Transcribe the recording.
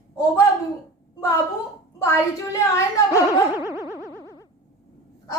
ও বাবু, বাবু বাড়ি চলে আয় না বাবা।